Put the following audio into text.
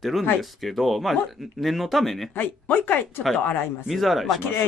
てるんですけど、まあ、念のためね。はい。もう一回ちょっと洗います。水洗いします。まあ、綺麗。